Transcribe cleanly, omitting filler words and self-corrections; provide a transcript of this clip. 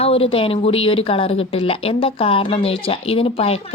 ആ ഒരു തേനും കൂടി ഈ ഒരു കളർ കിട്ടില്ല. എന്താ കാരണം എന്ന് വെച്ചാൽ ഇതിന് പഴക്കം.